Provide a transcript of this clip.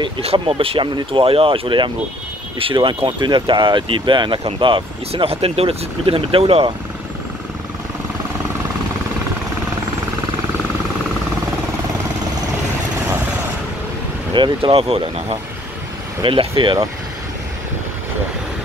يخموا باش يعملوا nettoyage ولا يعملوا يشريو un conteneur تاع ديبان هكا نضاف، يستناو حتى الدولة تزيد تمد لهم الدولة. غير les travaux أنا ها غير الحفيره.